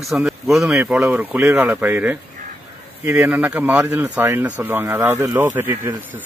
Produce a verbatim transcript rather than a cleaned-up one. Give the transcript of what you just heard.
வந்து கோதுமையை போல ஒரு குளிர்கால பயிர். இது என்னன்னாக்கா மார்ஜினல் சாயில்னு சொல்லுவாங்க. அதாவது லோ ஃபெர்டிலிட்டி.